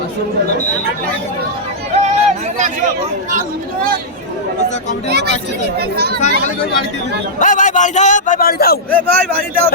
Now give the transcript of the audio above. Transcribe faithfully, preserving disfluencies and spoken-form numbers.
ভাই ভাই বাড়ি দাও, ভাই বাড়ি দাও, ভাই বাড়ি দাও।